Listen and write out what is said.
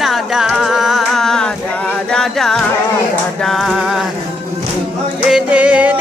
Da da da da da da.